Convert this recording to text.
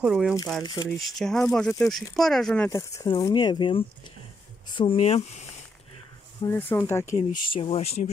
Chorują bardzo liście. A może to już ich pora, że one tak schną, nie wiem. W sumie. Ale są takie liście właśnie.